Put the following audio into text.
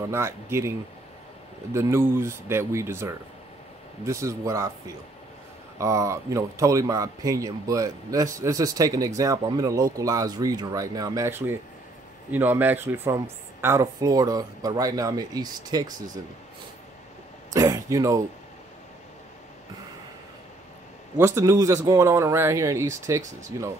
Are not getting the news that we deserve. This is what I feel. You know, totally my opinion, but let's just take an example. I'm in a localized region right now. I'm actually from out of Florida, but right now I'm in East Texas, and you know, what's the news that's going on around here in East Texas? You know,